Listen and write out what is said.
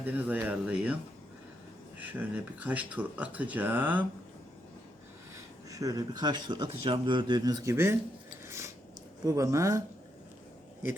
Kendiniz ayarlayın. Şöyle birkaç tur atacağım. Şöyle birkaç tur atacağım gördüğünüz gibi. Bu bana.